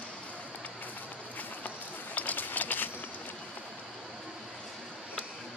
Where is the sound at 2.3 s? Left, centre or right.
Left.